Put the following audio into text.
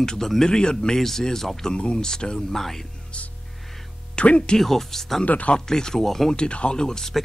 To the myriad mazes of the Moonstone Mines. 20 hoofs thundered hotly through a haunted hollow of.